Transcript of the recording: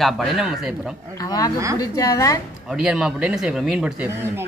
சாப்பாடு என்ன செய்ய போகிறோம்? அவாக்கு பிடிச்சாதான். ஒடியல் மாப்பிட்டு என்ன செய்ய போகிறோம்? மீன் போட்டு செய்ய போகிறோம்.